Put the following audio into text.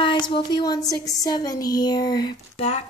Guys, Wolfie167 here, back.